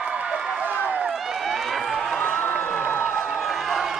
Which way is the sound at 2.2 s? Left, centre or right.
Centre.